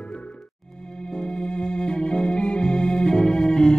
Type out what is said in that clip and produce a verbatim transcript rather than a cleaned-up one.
(no speech)